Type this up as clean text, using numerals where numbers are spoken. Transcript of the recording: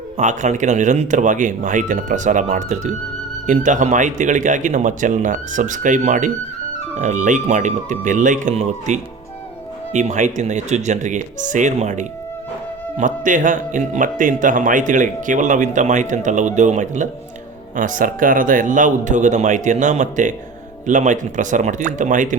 ಆ ಕಾರಣಕ್ಕೆ ನಾವು ನಿರಂತರವಾಗಿ ಮಾಹಿತಿಯನ್ನು ಪ್ರಸಾರ ಮಾಡ್ತಿರ್ತೀವಿ. ಇಂತಹ ಮಾಹಿತಿಗಳಿಗಾಗಿ ನಮ್ಮ ಚಾನಲ್ನ ಸಬ್ಸ್ಕ್ರೈಬ್ ಮಾಡಿ, ಲೈಕ್ ಮಾಡಿ ಮತ್ತು ಬೆಲ್ಲೈಕನ್ನು ಒತ್ತಿ. ಈ ಮಾಹಿತಿಯನ್ನು ಹೆಚ್ಚು ಜನರಿಗೆ ಶೇರ್ ಮಾಡಿ. ಮತ್ತೆ ಇಂತಹ ಮಾಹಿತಿಗಳಿಗೆ, ಕೇವಲ ನಾವು ಇಂಥ ಮಾಹಿತಿ ಅಂತಲ್ಲ, ಉದ್ಯೋಗ ಮಾಹಿತಿ ಅಲ್ಲ, ಸರ್ಕಾರದ ಎಲ್ಲ ಉದ್ಯೋಗದ ಮಾಹಿತಿಯನ್ನು ಮತ್ತು ಎಲ್ಲ ಮಾಹಿತಿಯನ್ನು ಪ್ರಸಾರ ಮಾಡ್ತೀವಿ. ಇಂಥ ಮಾಹಿತಿ.